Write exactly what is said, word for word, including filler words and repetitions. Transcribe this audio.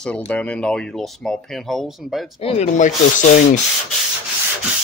Settle down into all your little small pinholes and bad spots. And it'll make those things.